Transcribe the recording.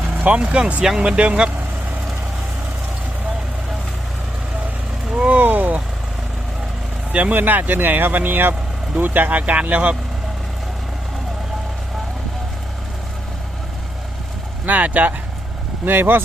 พร้อมเครื่องเสียงเหมือนเดิมครับ โอ้ เสียมือน่าจะเหนื่อยครับวันนี้ครับ ดูจากอาการแล้วครับ น่าจะ เหนื่อยพอ